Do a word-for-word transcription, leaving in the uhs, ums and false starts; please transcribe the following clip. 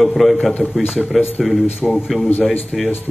Projekata koji se predstavili u svom filmu zaista jeste.